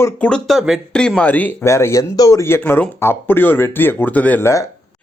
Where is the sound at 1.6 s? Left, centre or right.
Left.